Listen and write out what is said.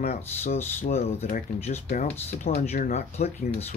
Out so slow that I can just bounce the plunger, not clicking the switch.